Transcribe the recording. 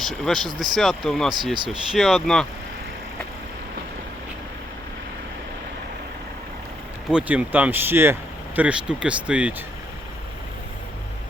V60, то у нас є ось ще одна. Потім там ще три штуки стоїть.